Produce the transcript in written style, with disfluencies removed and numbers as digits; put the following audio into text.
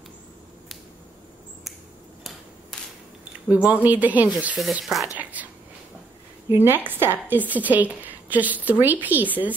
We won't need the hinges for this project. Your next step is to take just 3 pieces.